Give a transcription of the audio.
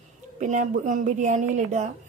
പിന്നെ ബിരിയാണിയിലിടുക.